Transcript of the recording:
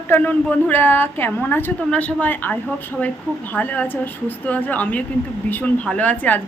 Afternoon বন্ধুরা, কেমন আছো তোমরা সবাই? I hope সবাই খুব ভালো আছো, সুস্থ আছো। আমিও কিন্তু ভীষণ ভালো আছি। আজ।